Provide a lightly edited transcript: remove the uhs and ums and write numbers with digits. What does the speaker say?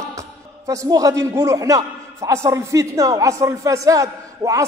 فاسمو غادي نقولوا حنا في عصر الفتنة وعصر الفساد وعصر.